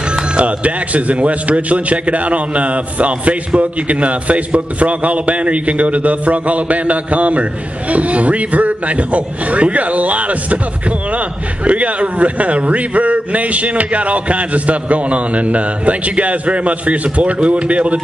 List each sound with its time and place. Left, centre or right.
0.4 s a man's voice: right